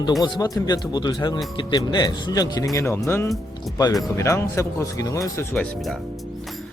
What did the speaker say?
전동은 smart ambient 모드를 사용했기 때문에 순정 기능에는 없는 Goodbye Welcome이랑 seven cross 기능을 쓸 수가 있습니다.